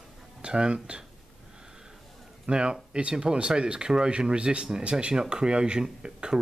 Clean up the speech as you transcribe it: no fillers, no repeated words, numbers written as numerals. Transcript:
Now, it's important to say that it's corrosion resistant. It's actually not corrosion